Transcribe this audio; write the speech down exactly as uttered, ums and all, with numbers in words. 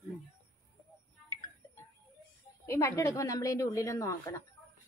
ഈ ബഡ് എടുക്കുമ്പോൾ നമ്മളിതിന്റെ ഉള്ളിലൊന്ന് നോക്കണം.